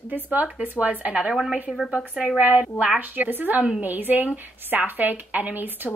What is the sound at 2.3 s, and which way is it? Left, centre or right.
Speech, right.